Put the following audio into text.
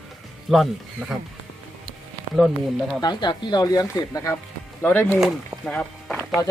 ร่อนนะครับ ร่อนมูลนะครับ หลังจากที่เราเลี้ยงเสร็จนะครับ เราได้มูลนะครับ เราจะ